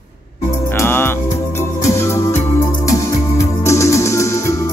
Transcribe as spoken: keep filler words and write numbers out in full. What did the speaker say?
Đó.